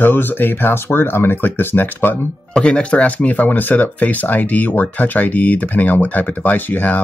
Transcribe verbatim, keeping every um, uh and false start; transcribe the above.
Chose a password. I'm gonna click this next button. Okay, next they're asking me if I wanna set up Face I D or Touch I D, depending on what type of device you have.